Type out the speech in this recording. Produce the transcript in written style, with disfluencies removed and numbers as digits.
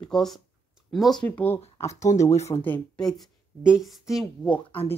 because most people have turned away from them, but they still work and they